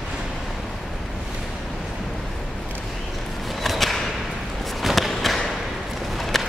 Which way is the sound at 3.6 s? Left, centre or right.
Centre.